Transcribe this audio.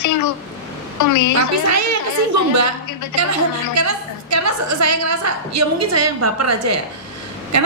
Umi. Tapi saya yang kesinggung, Mbak. Karena saya ngerasa ya mungkin saya yang baper aja ya. Karena